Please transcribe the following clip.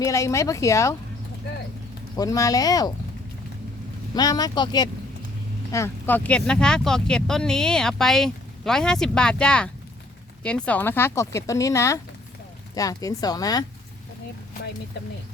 มีอะไรอีกไหมป้าเขียว ฝนมาแล้ว มามาก่อเกต อ่ะก่อเกตนะคะก่อเกตต้นนี้เอาไป150 บาทจ้า เจน2นะคะก่อเกตต้นนี้นะ จ้าเจน2นะ ตัวนี้ใบมีตำหนิ